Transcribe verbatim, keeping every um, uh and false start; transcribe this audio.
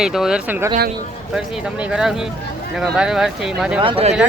તો દર્શન કરી આવી કરશી, તમને કરાવી, નકર બારે બારથી મહાદેવના પગે.